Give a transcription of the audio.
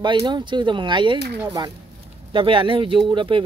3នោះឈឺតែមួយថ្ងៃអីងាប់បាត់ដល់ពេលអានេះយូរដល់ពេល។